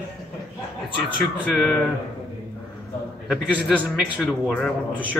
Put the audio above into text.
It should, because it doesn't mix with the water, I want to show.